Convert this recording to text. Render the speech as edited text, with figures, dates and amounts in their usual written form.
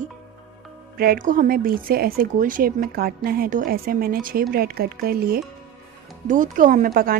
Bread को हमें बीच से ऐसे गोल शेप में काटना है, तो ऐसे मैंने 6 ब्रेड कट कर लिए। दूध को हमें पकाना।